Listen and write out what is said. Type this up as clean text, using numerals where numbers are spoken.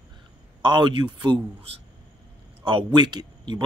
All you fools are wicked. You